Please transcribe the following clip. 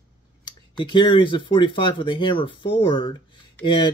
He carries the 45 with the hammer forward, and